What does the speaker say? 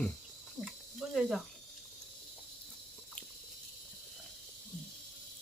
Bó ṣe jà.